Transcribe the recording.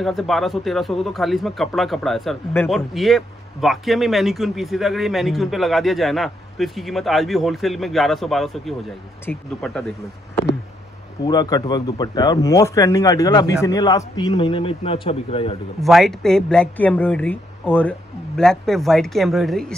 ख्याल से 1200-1300 को तो खाली इसमें कपड़ा कपड़ा है सर। और ये वाकई में मैनिक्यून पीसेस है, अगर ये मैनिक्यून पे लगा दिया जाए ना तो इसकी कीमत आज भी होलसेल में 1100-1200 की हो जाएगी। ठीक, दुपट्टा देख लो, पूरा कटवर्क दुपट्टा है और most trending article अभी से नहीं है, लास्ट 3 महीने में इतना अच्छा बिक रहा है आर्टिकल। व्हाइट पे ब्लैक की एम्ब्रॉयडरी और ब्लैक पे व्हाइट की एम्ब्रॉयडरी।